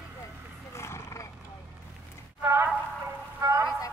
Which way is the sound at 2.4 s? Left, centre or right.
Right.